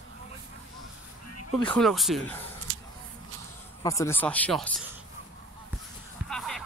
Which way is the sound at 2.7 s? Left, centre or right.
Right.